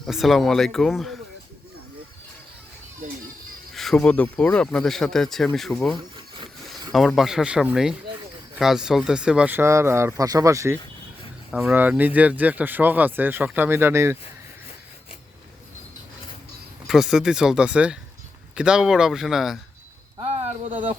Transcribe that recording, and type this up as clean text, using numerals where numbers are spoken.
আসসালামু আলাইকুম, শুভ দুপুর। আপনাদের সাথে আছি আমি শুভ। আমার বাসার সামনেই কাজ চলতেছে বাসার, আর পাশাপাশি আমরা নিজের যে একটা শখ আছে, শখটা মিটানির প্রস্তুতি চলতেছে। কিতা খবর অবশ্য না? আর দাদা।